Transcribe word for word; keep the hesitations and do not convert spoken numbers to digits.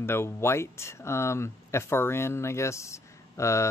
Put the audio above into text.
The white um, F R N, I guess, uh,